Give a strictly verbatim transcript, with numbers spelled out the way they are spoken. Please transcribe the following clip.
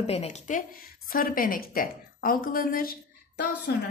Benekte. Sarı benekte algılanır. Daha sonra